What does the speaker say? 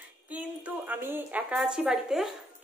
কিন্তু আমি একা আছি বাড়িতে।